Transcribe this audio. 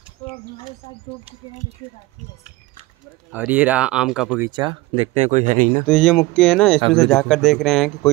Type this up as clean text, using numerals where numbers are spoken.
तो अब हमारे साथ जुड़ चुके हैं, देखिए राकेश। और ये रहा आम का बगीचा, देखते हैं कोई है नहीं ना। तो ये मुक्की है ना, इसमें से झाँक कर देख रहे हैं कि कोई।